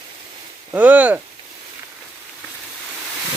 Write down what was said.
เออ